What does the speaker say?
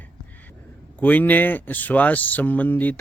કોઈને શ્વાસ સંબંધિત.